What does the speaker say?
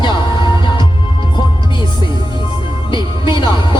ยาก คนมีสี ดิมีน้ำบ